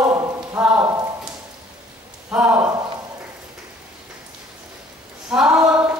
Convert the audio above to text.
Power, power, power.